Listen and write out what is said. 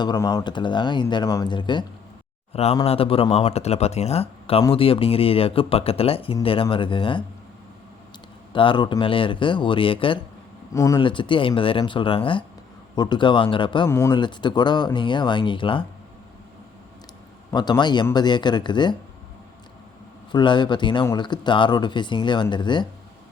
மாவட்டத்தில் தாங்க இந்த இடம் அமைஞ்சிருக்கு. ராமநாதபுரம் மாவட்டத்தில் பார்த்தீங்கன்னா கமுதி அப்படிங்கிற ஏரியாவுக்கு பக்கத்தில் இந்த இடம் இருக்குங்க. தார் ரோட்டு மேலேயே இருக்குது. ஒரு ஏக்கர் 3,50,000 சொல்கிறாங்க. ஒட்டுக்கா வாங்குறப்ப 3 லட்சத்துக்கு கூட நீங்கள் வாங்கிக்கலாம். மொத்தமாக 80 ஏக்கர் இருக்குது. ஃபுல்லாகவே பார்த்தீங்கன்னா உங்களுக்கு தார் ரோடு ஃபேஸிங்லேயே வந்துடுது.